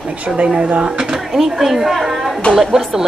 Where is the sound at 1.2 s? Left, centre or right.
Centre.